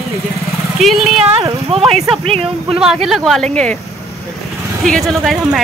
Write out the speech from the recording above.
कील नहीं यार, वो वहीं से अपनी बुलवा के लगवा लेंगे। ठीक है चलो गाइस हम।